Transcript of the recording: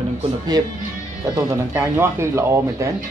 នឹងគុណភាពតទៅនឹងការញាស់គឺល្អមែនតើ។